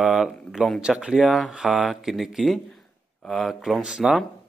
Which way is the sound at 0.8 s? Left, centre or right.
Right.